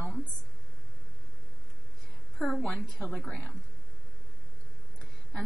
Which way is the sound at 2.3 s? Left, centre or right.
Centre.